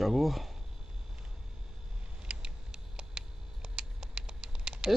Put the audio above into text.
Struggle. I